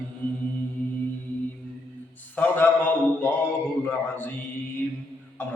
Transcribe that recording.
সাদাকাল্লাহুল আযীম। আমরা।